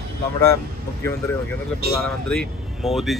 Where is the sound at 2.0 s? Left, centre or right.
Centre.